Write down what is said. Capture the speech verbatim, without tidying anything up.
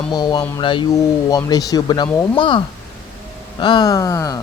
Orang Melayu, orang Malaysia bernama Omar. Ha.